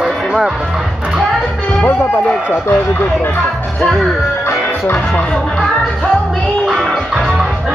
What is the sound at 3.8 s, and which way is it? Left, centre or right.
Music, centre.